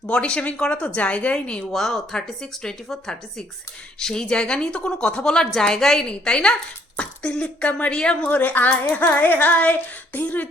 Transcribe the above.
Body shaming করা তো জায়গাই নেই। ওয়াও, 36, 24, 36, সেই জায়গা নিয়ে তো কোনো কথা বলার জায়গাই নেই, তাই না? পাতলি কামারিয়া মোরে আয় হায় হায় তেরে।